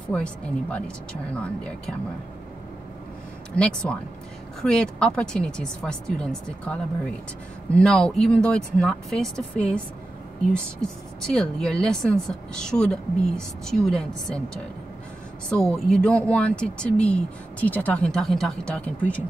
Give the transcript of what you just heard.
Force anybody to turn on their camera. Next one, create opportunities for students to collaborate. Now, even though it's not face-to-face, you still, your lessons should be student-centered. So you don't want it to be teacher talking, talking, talking, talking, preaching,